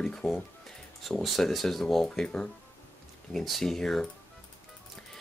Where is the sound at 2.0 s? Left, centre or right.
Centre.